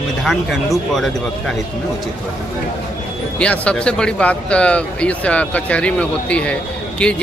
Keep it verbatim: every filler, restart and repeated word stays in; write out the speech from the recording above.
संविधान के अनुरूप और अधिवक्ता हित में उचित होता है। यहाँ सबसे बड़ी बात इस कचहरी में होती है कि।